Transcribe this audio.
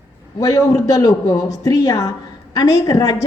वयोवृद्ध लोक, स्त्रिया, अनेक राज्य.